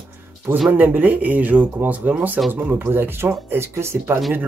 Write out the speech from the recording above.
Pour Ousmane Dembélé, et je commence vraiment sérieusement à me poser la question, est-ce que c'est pas mieux de